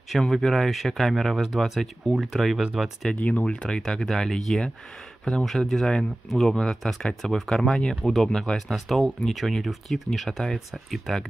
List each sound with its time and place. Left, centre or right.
0.3 s speech: centre
1.6 s speech: centre
3.2 s speech: left
3.6 s speech: centre